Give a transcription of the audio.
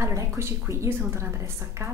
Allora, eccoci qui, io sono tornata adesso a casa.